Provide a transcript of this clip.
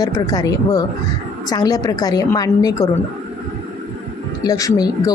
प्रकारे व चांगल्या प्रकारे मांडणी करून लक्ष्मी.